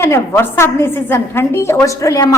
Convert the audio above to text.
અને વરસાદની સિઝન, ઠંડી ઓસ્ટ્રેલિયામાં.